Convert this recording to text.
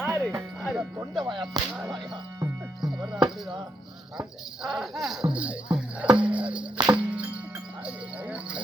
தொண்டை வாயா, தொண்டை வாயா. அப்படிதான்.